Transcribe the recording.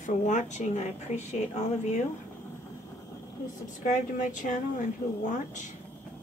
For watching. I appreciate all of you who subscribe to my channel and who watch.